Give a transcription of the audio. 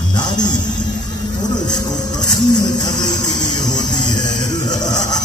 नारी पुरुष को प्रसन्न करने के लिए होती है।